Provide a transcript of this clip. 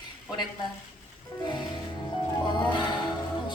오랜만. 한